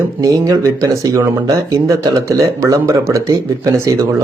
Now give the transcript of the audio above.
நீங்கள் விற்பனை செய்யணும்னா இந்த தளத்தில் விளம்பரப்படுத்தி விற்பனை செய்து கொள்ளலாம்.